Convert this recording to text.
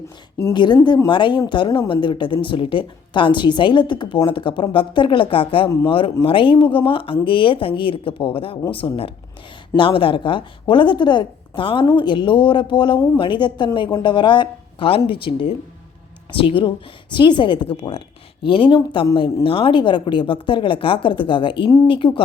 இங்கிருந்து மறையும் தருணம் வந்துவிட்டதுன்னு சொல்லிட்டு தான் ஸ்ரீ சைலத்துக்கு போனதுக்கப்புறம் பக்தர்களை காக்க மறைமுகமாக அங்கேயே தங்கி இருக்க போவதாகவும் சொன்னார். நாமதாரகா உலகத்தில் தானும் எல்லோரை போலவும் மனிதத்தன்மை கொண்டவராக காண்பிச்சுண்டு ஸ்ரீகுரு ஸ்ரீசைலத்துக்கு போனார். எனினும் தம்மை நாடி வரக்கூடிய பக்தர்களை காக்கிறதுக்காக இன்றைக்கும்.